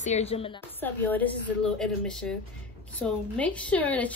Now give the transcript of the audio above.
Gemini. What's up, y'all? This is a little intermission. So make sure that